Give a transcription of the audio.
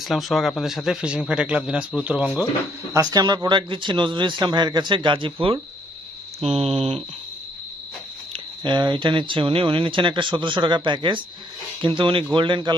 ইসলাম সোহাগ আপনাদের সাথে fishing fighter club Dinajpur Uttarbanga. আজকে আমরা প্রোডাক্ট দিচ্ছি নজরুল ইসলাম ভাইয়ের কাছে গাজীপুর। এটা নিচ্ছে উনি নিচ্ছেন একটা 1700 টাকা প্যাকেজ, কিন্তু উনি গোল্ডেন কালার।